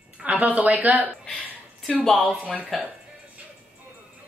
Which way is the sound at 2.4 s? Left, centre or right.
Right.